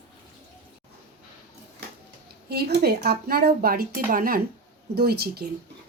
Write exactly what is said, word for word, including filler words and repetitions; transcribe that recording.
এইভাবে আপনারাও বাড়িতে বানান দই চিকেন।